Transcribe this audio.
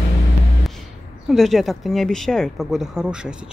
Ну, дождя так-то не обещают, погода хорошая сейчас.